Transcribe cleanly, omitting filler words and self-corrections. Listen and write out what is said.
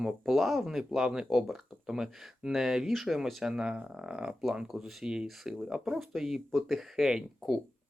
Плавний, плавний оберт. Тобто ми не вішаємося на планку з усієї сили, а просто її потихеньку.